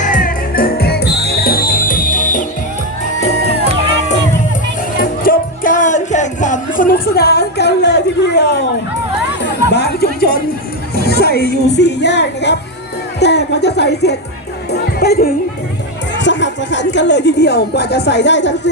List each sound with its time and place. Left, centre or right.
0.0 s music: left
4.9 s music: left
9.6 s music: left
10.9 s speech: left